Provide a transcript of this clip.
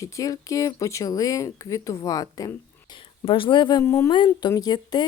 Тільки почали квітувати. Важливим моментом є те,